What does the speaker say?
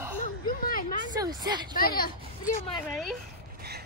No, do mine. Mine so sad. Video mine, ready?